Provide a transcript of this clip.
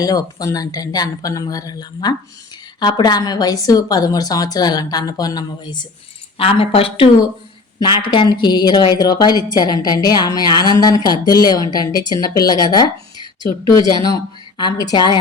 ఒప్పుకుందంటండి అన్నపూర్ణమ్మ గారు వాళ్ళ అమ్మ. అప్పుడు ఆమె వయసు 13 సంవత్సరాలు అంట అన్నపూర్ణమ్మ వయసు. ఆమె ఫస్ట్ నాటకానికి 25 రూపాయలు ఇచ్చారంటండి. ఆమె ఆనందానికి హద్దులు లేవంటండి. చిన్నపిల్ల కదా, చుట్టూ జనం, ఆమెకి చాలా.